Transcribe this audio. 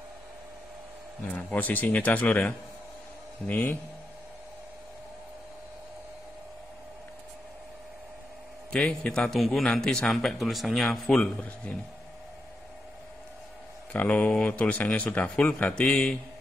Nah, posisi ngecas lur ya. Ini. Oke, kita tunggu nanti sampai tulisannya full lur sini. Kalau tulisannya sudah full berarti